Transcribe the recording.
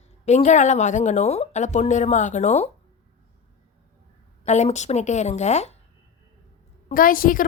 வெங்காயம் நல்லா வதங்கணும், நல்லா பொன்னிறமாக ஆகணும். நல்லா மிக்ஸ் பண்ணிகிட்டே இருங்க. வெங்காயம் சீக்கிரம்.